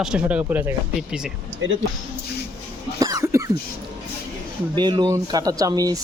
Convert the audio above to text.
800 টাকা পড়ে থাকে এক পিসে। এটা বেলুন, কাঁটা চামিচ।